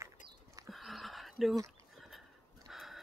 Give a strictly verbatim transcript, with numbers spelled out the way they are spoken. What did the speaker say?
ดู